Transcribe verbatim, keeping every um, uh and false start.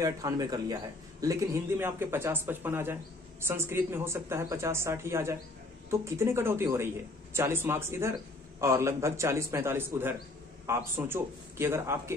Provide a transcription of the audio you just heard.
अट्ठानवे कर लिया है, लेकिन हिंदी में आपके पचास पचपन आ जाए, संस्कृत में हो सकता है पचास साठ ही आ जाए, तो कितने कटौती हो रही है? चालीस मार्क्स इधर और लगभग चालीस पैंतालीस उधर। आप सोचो कि अगर आपके।